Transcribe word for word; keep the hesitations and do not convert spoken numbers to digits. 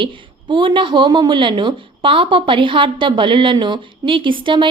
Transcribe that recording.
పూర్ణ హోమములను, పాప పరిహార్థ బలులను, నీకిష్టమైన.